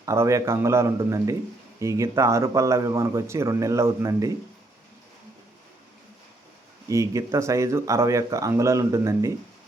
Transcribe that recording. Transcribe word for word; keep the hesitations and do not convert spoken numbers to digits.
అరవై ఒక్క అంగుళాలు ఉంటుందండి. ఈ గిత్త ఆరు పళ్ళ విభాగానికి వచ్చి రెండు నెలలు అవుతుందండి. ఈ గిత్త సైజు అరవై ఒక్క అంగుళాలు ఉంటుందండి.